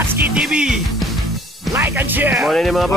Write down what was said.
Ski TV. Like and share. Mo ni mga.